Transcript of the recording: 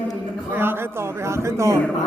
ไปหาใครต่อไปหาใครต่อ